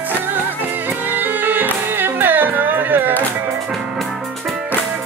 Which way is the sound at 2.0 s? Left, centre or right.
Right.